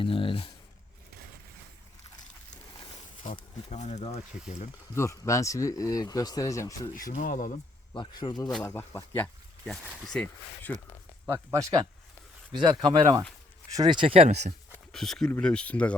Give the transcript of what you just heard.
Aynen öyle. Bak bir tane daha çekelim. Dur ben şimdi göstereceğim. Şunu alalım. Bak şurada da var. Bak bak gel. Gel Hüseyin şu. Bak başkan. Güzel kameraman. Şurayı çeker misin? Püskül bile üstünde.